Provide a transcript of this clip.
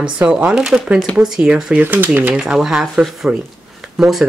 So all of the printables here for your convenience, I will have for free. Most of